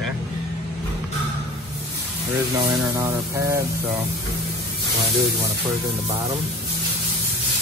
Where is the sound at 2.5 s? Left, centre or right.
Centre.